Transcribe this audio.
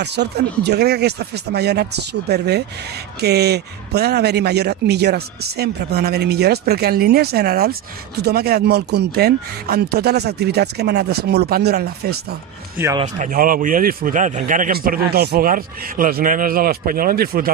Per sort, jo crec que aquesta festa major ha anat superbé, que poden haver-hi millores, sempre poden haver-hi millores, però que en línies generals tothom ha quedat molt content amb totes les activitats que hem anat desenvolupant durant la festa. I a l'Espanyol avui ha disfrutat, encara que hem perdut el Fogars, les nenes de l'Espanyol han disfrutat.